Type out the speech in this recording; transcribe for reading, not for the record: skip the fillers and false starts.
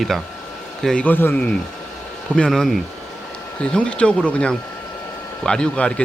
그냥 이것은 보면은 그냥 형식적으로 그냥 아류가 이렇게.